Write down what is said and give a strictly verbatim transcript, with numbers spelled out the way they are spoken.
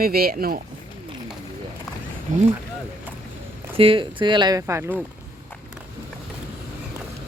ไม่เวะเนอะ อืม ซื้อซื้ออะไรไปฝากลูก